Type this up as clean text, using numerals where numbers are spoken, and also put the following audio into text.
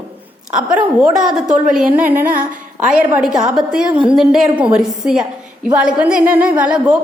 அப்புறம் ஓடாத தோல்வழி என்னன்னா ஆயர்பாடிக்கு ஆபத்து வந்துட்டே இருக்கும் வரிசையா. இவாளுக்கு வந்து என்னன்னா இவாளை.